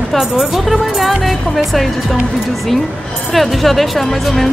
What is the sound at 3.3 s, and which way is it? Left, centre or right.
Speech, centre.